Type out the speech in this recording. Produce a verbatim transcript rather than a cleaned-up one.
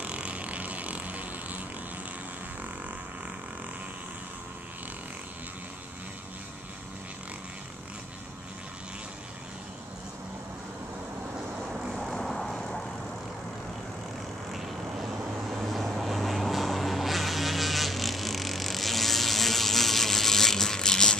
(no speech)